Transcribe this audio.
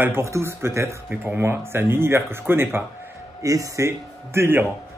Pour tous peut-être, mais pour moi, c'est un univers que je connais pas et c'est délirant.